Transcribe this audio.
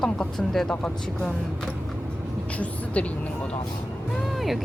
같은 데다가 지금 이 주스들이 있는 거잖아. 아, 여기.